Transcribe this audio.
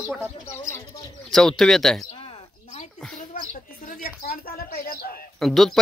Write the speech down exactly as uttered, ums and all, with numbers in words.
पोटात. चौथं वेत आहे. हा, नाही, तिसरंच वाटतं, तिसरंच एक फॉन्ट झालं पहिल्याच. दूध.